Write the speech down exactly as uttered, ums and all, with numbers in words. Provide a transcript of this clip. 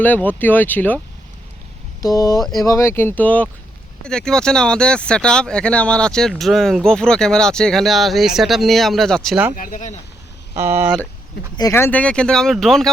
ভর্তি হয়েছিল। তো এভাবে কিন্তু দেখতে পাচ্ছেন আমাদের সেট, এখানে আমার আছে গোপ্রো ক্যামেরা আছে এখানে, আর এই সেট নিয়ে আমরা যাচ্ছিলাম। আর এখান থেকে কিন্তু আমি ড্রোন।